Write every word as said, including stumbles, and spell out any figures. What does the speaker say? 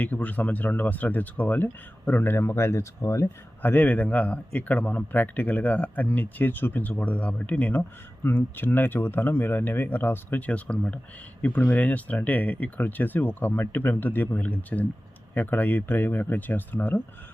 ఇప్పుడు సంబంధించిన రెండు వస్త్రాలు తెచ్చుకోవాలి, రెండు నిమ్మకాయలు తెచ్చుకోవాలి. అదేవిధంగా ఇక్కడ మనం ప్రాక్టికల్గా అన్నీ చేసి చూపించకూడదు కాబట్టి నేను చిన్నగా చెబుతాను, మీరు అనేవి రాసుకొని చేసుకోండి. ఇప్పుడు మీరు ఏం చేస్తారంటే ఇక్కడ వచ్చేసి ఒక మట్టి ప్రేమతో దీపం వెలిగించేది. ఎక్కడ ఈ ప్రయోగం ఎక్కడ చేస్తున్నారు.